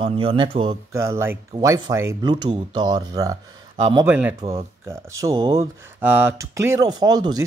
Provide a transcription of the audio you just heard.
On your network like Wi-Fi, Bluetooth or mobile network. So to clear off all those